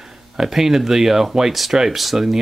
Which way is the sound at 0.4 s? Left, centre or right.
Centre.